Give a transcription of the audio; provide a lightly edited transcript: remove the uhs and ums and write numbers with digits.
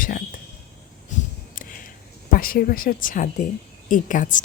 স্বাদ। পাশের বাসার ছাদে এই গাছটা।